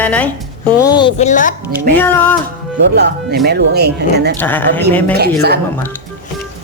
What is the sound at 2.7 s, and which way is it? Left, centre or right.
Speech, right.